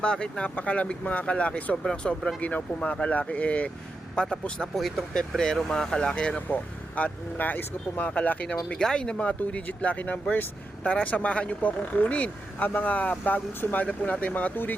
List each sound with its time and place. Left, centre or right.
0.0 s speech: centre
2.4 s speech: left
4.8 s speech: centre; by 8.5 s left
8.7 s speech: centre; by 14.8 s left